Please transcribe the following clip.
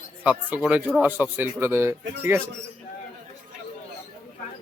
700 করে জোড়া সব সেল করে দেবে, ঠিক আছে।